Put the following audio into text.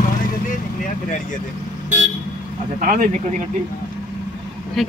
लाने चले, निकलेआ गरैलिया ते। अच्छा, तां ते निकलदी गड्डी।